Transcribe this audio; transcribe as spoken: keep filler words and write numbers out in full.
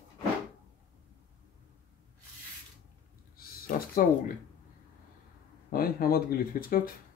სასწაული. აი, ამ ადგილით ვიწყებთ.